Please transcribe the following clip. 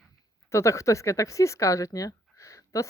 То так хтось скаже, так всі скажуть, ні? То.